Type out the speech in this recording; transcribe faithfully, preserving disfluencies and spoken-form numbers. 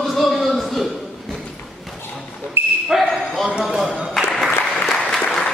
Slagen alldeles nu. Bra grabbar.